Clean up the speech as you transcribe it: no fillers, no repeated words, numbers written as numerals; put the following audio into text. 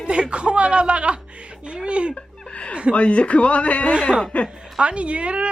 내 거만 하다가 이미. 아, 이제 그만해. 아니, 얘를.